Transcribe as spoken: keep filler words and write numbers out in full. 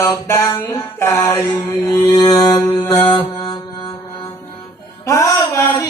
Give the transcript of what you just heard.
อกดังใจ นะ ภาวะ